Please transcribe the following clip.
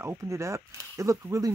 Opened it up. It looked really